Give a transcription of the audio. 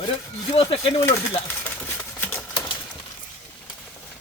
ഒരു 20 സെക്കൻഡ് പോലും എടുത്തില്ല.